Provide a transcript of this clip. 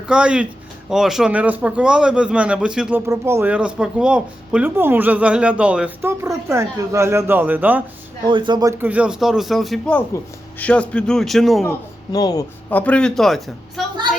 Чекають. О, що, не розпакували без мене, бо світло пропало, я розпакував. По-любому вже заглядали, 100% заглядали, да? Ой, це батько взяв стару селфі-палку. Щас піду, чи нову? Нову. А привітатися. Слава.